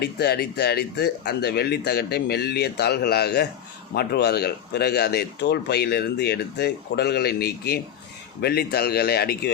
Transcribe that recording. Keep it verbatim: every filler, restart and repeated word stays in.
அடித்து அடித்து அடித்து அந்த வெள்ளித் தகட்டை மெல்லிய தாள்களாக மாற்றுவார்கள். பிறகு அதை தோல் பையிலிருந்து எடுத்து குடல்களை நீக்கி வெள்ளித்தாள்களை அடுக்கி.